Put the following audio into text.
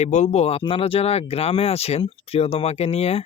বলবো আপনারা যারা গ্রামে আছেন প্রিয়তমাকে নিয়ে।